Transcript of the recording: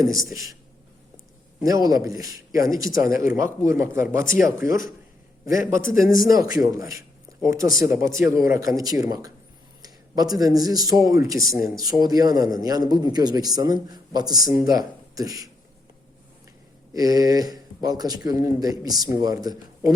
Deniz'dir. Ne olabilir? Yani iki tane ırmak, bu ırmaklar batıya akıyor ve Batı Denizi'ne akıyorlar. Orta Asya'da batıya doğru akan iki ırmak. Batı Denizi So ülkesinin, Soğdiana'nın yani bugünkü Özbekistan'ın batısındadır. Balkaş Gölü'nün de ismi vardı.